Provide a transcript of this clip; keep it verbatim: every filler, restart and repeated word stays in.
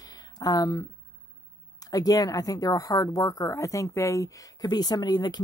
Um, again, I think they're a hard worker. I think they could be somebody in the community.